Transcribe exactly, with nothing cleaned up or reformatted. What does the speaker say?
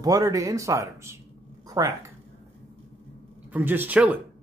Butter the insiders crack from just chilling.